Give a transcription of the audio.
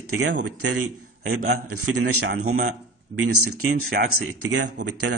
الاتجاه، وبالتالي هيبقى الفيض الناشئ عنهما بين السلكين في عكس الاتجاه، وبالتالي.